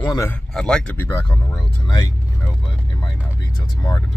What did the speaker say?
I'd like to be back on the road tonight, you know, but it might not be till tomorrow.